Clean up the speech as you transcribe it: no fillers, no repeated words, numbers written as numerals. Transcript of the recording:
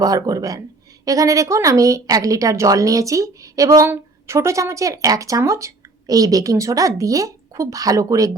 ব্যবহার করবেন। এখানে দেখুন আমি 1 লিটার জল নিয়েছি এবং ছোটো চামচের 1 চামচ এই বেকিং সোডা দিয়ে খুব ভালো করে।